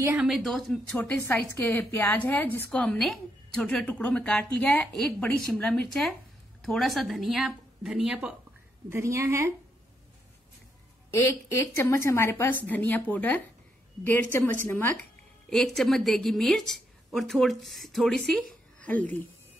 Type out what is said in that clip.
ये हमें दो छोटे साइज के प्याज है जिसको हमने छोटे छोटे टुकड़ों में काट लिया है। एक बड़ी शिमला मिर्च है, थोड़ा सा धनिया है, एक चम्मच हमारे पास धनिया पाउडर, 1.5 चम्मच नमक, 1 चम्मच देगी मिर्च और थोड़ी सी हल्दी।